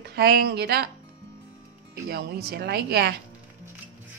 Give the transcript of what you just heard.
Than vậy đó. Bây giờ Nguyên sẽ lấy ra.